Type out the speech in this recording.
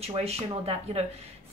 Situation or that, you know,